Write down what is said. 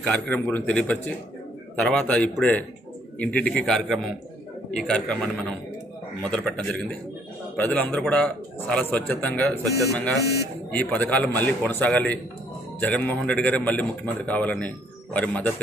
కార్యక్రమం గురించి తెలియపరిచి తర్వాత ఇప్పుడే ఇంటింటికి కార్యక్రమం, ఈ కార్యక్రమాన్ని మనం మొదలు పెట్టడం జరిగింది. ప్రజలందరూ కూడా చాలా స్వచ్ఛందంగా ఈ పథకాలు మళ్ళీ కొనసాగాలి, జగన్మోహన్ రెడ్డి గారే మళ్ళీ ముఖ్యమంత్రి కావాలని వారి మద్దతు.